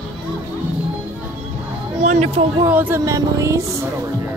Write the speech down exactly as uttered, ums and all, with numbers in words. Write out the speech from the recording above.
Wonderful world of memories.